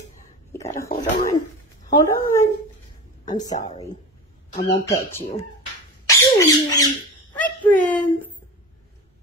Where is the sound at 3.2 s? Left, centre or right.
Centre.